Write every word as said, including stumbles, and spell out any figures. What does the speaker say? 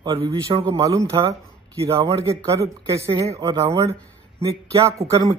और विभीषण को मालूम था कि रावण के कर्म कैसे हैं और रावण ने क्या कुकर्म।